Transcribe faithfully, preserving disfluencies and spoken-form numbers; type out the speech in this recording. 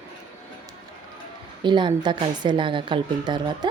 ఇలా అంతా కలిసేలాగా కలిపిన తర్వాత.